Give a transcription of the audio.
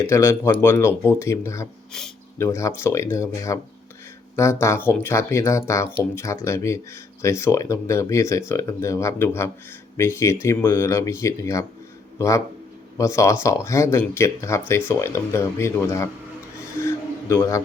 เจริญพรบนหลวงปู่ทิมนะครับ ดูครับสวยเดิมเลยครับ หน้าตาคมชัดพี่หน้าตาคมชัดเลยพี่สวยๆเดิมๆพี่สวยๆเดิมๆครับดูครับ มีขีดที่มือแล้วมีขีดนะครับดูครับพศ2517นะครับสวยๆเดิมๆพี่ดูนะครับ ดูนะครับ